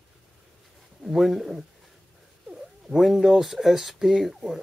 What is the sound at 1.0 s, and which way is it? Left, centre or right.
Speech, centre.